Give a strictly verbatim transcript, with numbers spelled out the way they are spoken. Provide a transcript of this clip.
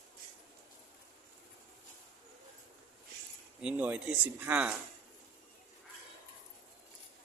นี่หน่วยที่สิบห้า